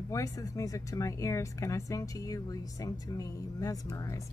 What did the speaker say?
Voice is music to my ears. Can I sing to you? Will you sing to me? You mesmerize.